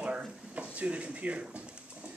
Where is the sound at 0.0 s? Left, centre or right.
Right.